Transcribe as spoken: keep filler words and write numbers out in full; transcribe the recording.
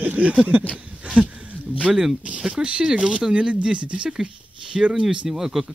Блин, такое ощущение, как будто мне лет десять. И всякую херню снимаю, как.